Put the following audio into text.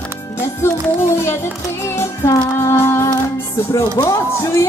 Не сумує дитинка. Супроводжує.